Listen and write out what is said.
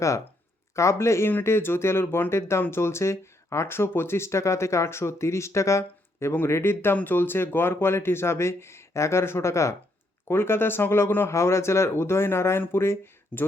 টাকা। কাবলে ইউনিটে জ্যোতি আলুর বন্টের দাম চলছে 825 টাকা থেকে 830 টাকা এবং রেডির দাম চলছে গড় কোয়ালিটি হিসাবে 1100 টাকা। কলকাতা সংলগ্ন হাওড়া জেলার উদয়নারায়ণপুরে।